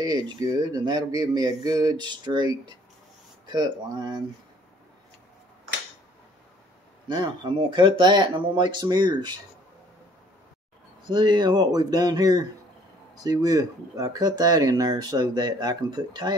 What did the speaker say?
Edge good, and that'll give me a good straight cut line. Now I'm going to cut that and I'm going to make some ears. See what we've done here? See, I cut that in there so that I can put tabs.